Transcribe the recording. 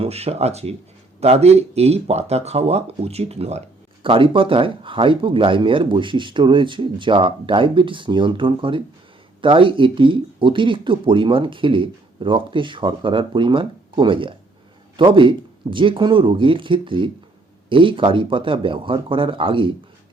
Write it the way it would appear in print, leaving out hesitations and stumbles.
সমস্যা আছে তাদের এই পাতা খাওয়া উচিত নয়। কারি পাতায় হাইপোগ্লাইমিয়ার বৈশিষ্ট্য রয়েছে, যা ডায়াবেটিস নিয়ন্ত্রণ করে। তাই এটি অতিরিক্ত পরিমাণ খেলে রক্তে শর্করার পরিমাণ কমে যায়। তবে যে কোনো রোগের ক্ষেত্রে এই কারি পাতা ব্যবহার করার আগে